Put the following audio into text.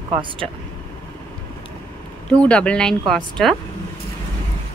Cost 299 cost.